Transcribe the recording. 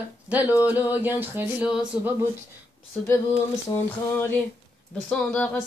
Delolo genc Xelîlo sibe bû sibe bû min sond xwarî. Bi sonda.